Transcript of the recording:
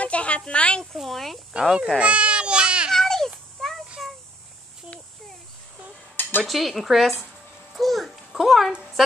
To have mine corn. Okay. What you eating, Chris? Corn. Corn. Is that